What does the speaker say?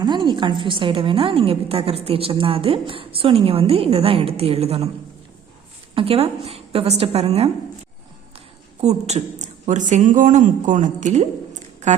நீங்கள் கன்ஃபியூஸ் ஆகிட வேணாம். நீங்கள் பித்தாகரஸ் தேற்றம் தான் அது. ஸோ நீங்கள் வந்து இதை தான் எடுத்து எழுதணும். ஓகேவா? இப்போ ஃபஸ்ட்டு பாருங்கள், கூற்று. ஒரு செங்கோண முக்கோணத்தில்